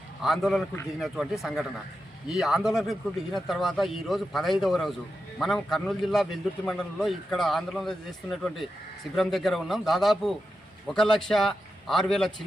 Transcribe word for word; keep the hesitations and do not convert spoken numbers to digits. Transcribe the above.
ఆందోళనకు దిగినటువంటి సంఘటన. ఈ ఆందోళనకు దిగిన తర్వాత ఈ రోజు పదహైదవ రోజు మనం కర్నూలు జిల్లా వెల్దుర్తి మండలంలో ఇక్కడ ఆందోళన చేస్తున్నటువంటి శిబిరం దగ్గర ఉన్నాం. దాదాపు ఒక లక్ష ఆరు వేల చిల్ల.